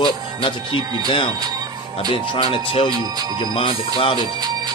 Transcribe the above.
Up, not to keep you down. I've been trying to tell you, but your minds are clouded.